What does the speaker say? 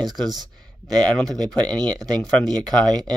Is because I don't think they put anything from the Akai.